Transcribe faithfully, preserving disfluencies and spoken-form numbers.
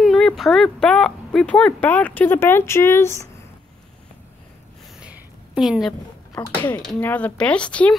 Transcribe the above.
Report back, report back to the benches. In the okay, now the best team.